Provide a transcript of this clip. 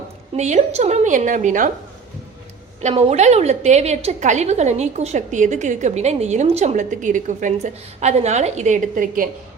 இந்த எலுமிச்சம்பழம் என்ன அப்படின்னா நம்ம உடலில் உள்ள தேவையற்ற கழிவுகளை நீக்கும் சக்தி எதுக்கு இருக்குது அப்படின்னா இந்த எலுமிச்சம்பழத்துக்கு இருக்குது ஃப்ரெண்ட்ஸ். அதனால் இதை எடுத்திருக்கேன்.